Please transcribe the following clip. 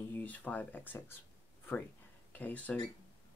Use 5xx3. Okay, so.